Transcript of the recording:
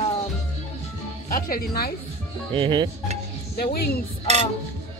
Actually nice. The wings are.